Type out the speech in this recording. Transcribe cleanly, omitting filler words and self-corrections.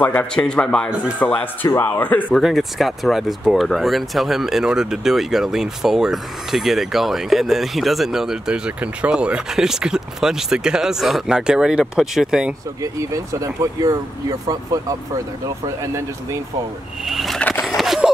Like, I've changed my mind since the last 2 hours. We're going to get Scott to ride this board, right? We're going to tell him in order to do it, you got to lean forward to get it going. And then he doesn't know that there's a controller. He's going to punch the gas on. Now get ready to put your thing. So get even. So then put your front foot up further, a little further, and then just lean forward.